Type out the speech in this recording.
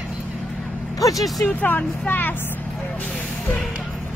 Put your suits on fast.